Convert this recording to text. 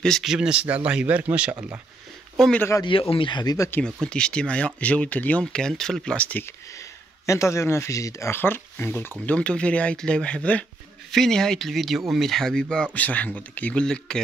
Puisque جبنا سلعة الله يبارك ما شاء الله. أمي الغالية، أمي الحبيبة، كما كنت شتي معايا جولة اليوم كانت في البلاستيك. انتظرونا في جديد آخر، نقول لكم دمتم في رعاية الله وحفظه. في نهاية الفيديو أمي الحبيبة واش راح نقول لك؟ يقول لك.